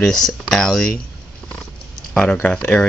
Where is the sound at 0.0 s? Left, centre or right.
Centre.